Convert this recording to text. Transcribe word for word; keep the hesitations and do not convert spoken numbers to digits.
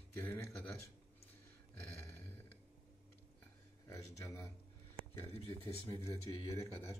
Gelene kadar e, Erzincan'dan geldi bize teslim edileceği yere kadar.